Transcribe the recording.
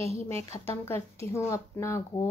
यही मैं ख़त्म करती हूँ अपना।